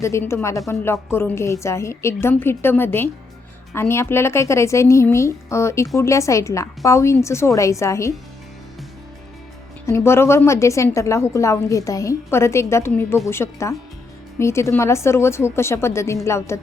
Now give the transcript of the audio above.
पद्धतीने तुम्हाला पण लॉक करून घ्यायचं आहे एकदम फिट्टमध्ये. आणि आपल्याला काय करायचं आहे, नेहमी इकडल्या साईडला 0.25 इंच सोडायचं आहे आणि बरोबर मध्ये सेंटरला हुक लावून घेत आहे. परत एकदा तुम्ही बघू शकता, मी इथे तुम्हाला सर्वच हुक कशा पद्धतीने लावतात.